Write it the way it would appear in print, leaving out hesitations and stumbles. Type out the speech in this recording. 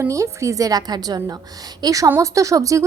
নিয়ে ফ্রিজে রাখার জন্য। এই সমস্ত সবজিগুলো।